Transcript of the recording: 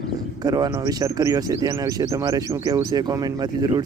કરવાનો વિચાર કર્યો છે. તેના વિશે તમારે શું કહેવું છે, કોમેન્ટમાંથી જરૂર.